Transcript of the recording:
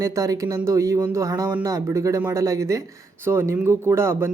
ತಾರೀಕಿನಂದು ಈ ಒಂದು ಹಣವನ್ನು ಬಿಡುಗಡೆ ಮಾಡಲಾಗಿದೆ. ಸೊ ನಿಮಗೂ ಕೂಡ.